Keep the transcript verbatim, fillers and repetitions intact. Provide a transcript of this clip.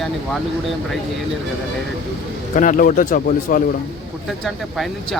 అని వాళ్ళు కూడా ఏం రైట్ చేయలేరు కదా డైరెక్ట్. కానీ అట్లా కొట్టొచ్చా పోలీస్ వాళ్ళు కూడా? కుట్టచ్చు అంటే పైనుంచి.